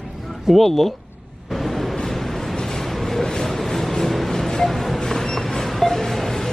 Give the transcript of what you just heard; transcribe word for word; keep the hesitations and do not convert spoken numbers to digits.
والله.